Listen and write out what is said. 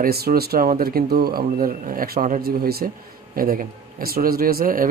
স্টোরেজটা আমাদের কিন্তু আমাদের 128 জিবি হয়েছে। এই দেখেন স্টোরেজ রয়েছে।